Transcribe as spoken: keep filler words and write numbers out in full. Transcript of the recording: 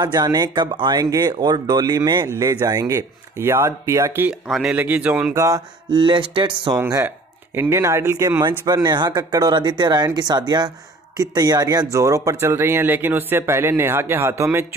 जाने कब आएंगे और डोली में ले जाएंगे, याद पिया की आने लगी, जो उनका लेटेस्ट सॉन्ग है। इंडियन आइडल के मंच पर नेहा कक्कड़ और आदित्य रायन की शादियां की तैयारियां जोरों पर चल रही हैं, लेकिन उससे पहले नेहा के हाथों में।